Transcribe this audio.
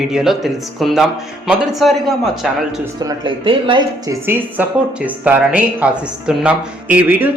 వీడియోలో తెలుసుకుందాం. మొదటిసారిగా మా ఛానల్ చూస్తున్నట్లయితే లైక్ చేసి సపోర్ట్ చేస్తారని ఆశిస్తున్నాం. ఈ వీడియో.